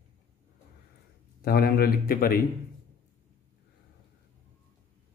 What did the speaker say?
তাহলে আমরা লিখতে পারি।